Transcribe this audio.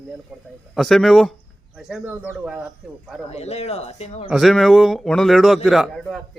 ಇನ್ನೇನು ಕೊಡ್ತಾ ಇಲ್ಲ. ಹಸೆ ಮೇವು? ಹಸೆ ಮೇವು ನೋಡು, ಹಾಕ್ತೀವಿ ಫಾರಮ್. ಹಸೆ ಮೇವು, ಒಣಲ್ ಎರಡೂ ಹಾಕ್ತೀರಾ? ಎರಡು ಹಾಕ್ತೀವಿ.